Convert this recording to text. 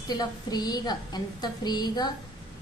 ఇలా ఫ్రీగా, ఎంత ఫ్రీగా.